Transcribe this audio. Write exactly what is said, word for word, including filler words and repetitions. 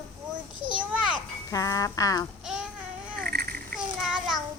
ปูที่วัด ครับ อ้าว เอ๊ะให้เราหลัง